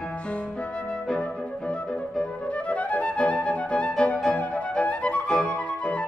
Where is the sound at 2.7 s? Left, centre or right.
Left.